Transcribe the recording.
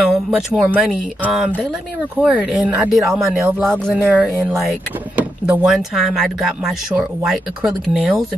Much more money. They let me record, and I did all my nail vlogs in there. And like the one time I got my short white acrylic nails.